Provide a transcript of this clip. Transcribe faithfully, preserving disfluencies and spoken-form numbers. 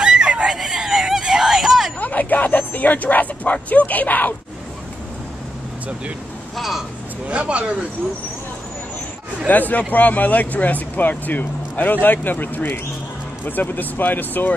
My birthday, this is my birthday, oh my god! Oh my god, that's the year Jurassic Park two came out! What's up, dude? Huh? What's going on? How about everything, dude? That's no problem. I like Jurassic Park two. I don't like number three. What's up with the Spinosaurus?